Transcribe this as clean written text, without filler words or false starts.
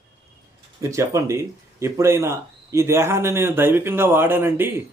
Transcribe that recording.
మీరు చెప్పండి, ఎప్పుడైనా ఈ దేహాన్ని నేను దైవికంగా వాడానండి,